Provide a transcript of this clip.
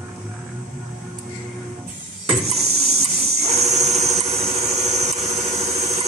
(no speech)